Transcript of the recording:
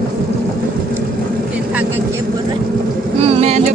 ເຫັນຜັກຍັງເກັບເບິດເລີຍ. ແມ່ນຢູ່.